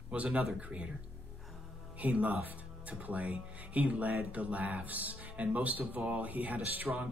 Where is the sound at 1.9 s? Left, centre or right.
Right.